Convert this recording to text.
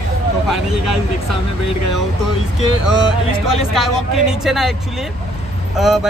तो finally guys, rickshaw में बैठ गया हूँ। तो इसके ईस्ट वाले स्काई वॉक के नीचे ना एक्चुअली।